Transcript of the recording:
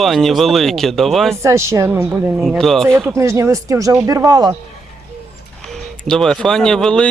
Фані велике, давай. Ось це ще, ну, більш-менш. Да. Це я тут нижні листки вже обірвала. Давай, Фані велике.